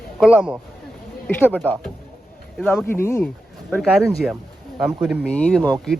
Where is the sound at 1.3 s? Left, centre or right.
Centre.